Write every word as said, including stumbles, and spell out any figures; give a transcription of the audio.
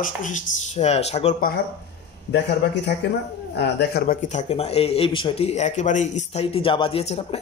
খুশি সাগর পাহাড় দেখার বাকি থাকে না, দেখার বাকি থাকে না। এই এই বিষয়টি একেবারেই স্থায়ীটি যা বাজিয়েছেন আপনি।